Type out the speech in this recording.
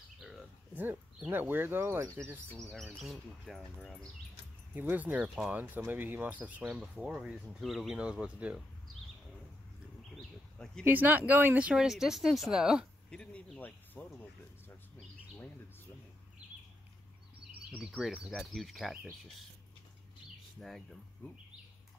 Isn't that weird though? Like they just blue heron swooped down and grabbed him. He lives near a pond, so maybe he must have swam before, or he just intuitively knows what to do. Like He's not going the shortest distance though. He didn't even like float a little bit and start swimming. He just landed swimming. It'd be great if that huge catfish just snagged him. Ooh.